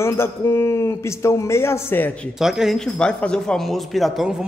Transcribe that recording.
Anda com pistão 67. Só que a gente vai fazer o famoso piratão, não vou